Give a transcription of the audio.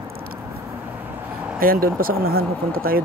Ayan, doon pa sa unahan, pupunta tayo.